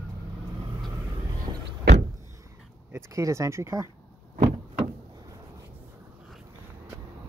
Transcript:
It's keyless entry car.